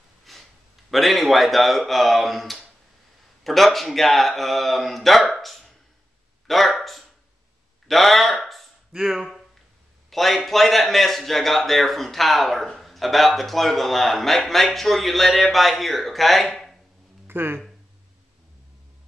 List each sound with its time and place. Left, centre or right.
0.2 s a man's voice: centre
5.3 s a sound: centre
8.9 s a man's voice: centre
17.3 s speech: right